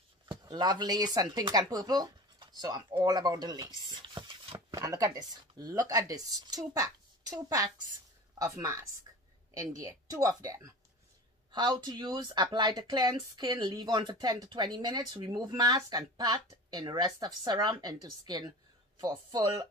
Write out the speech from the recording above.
Love lace and pink and purple. So I'm all about the lace. And look at this. Look at this. Two packs of mask in there. Two of them. How to use: apply to cleanse skin, leave on for 10 to 20 minutes, remove mask and pat in rest of serum into skin for full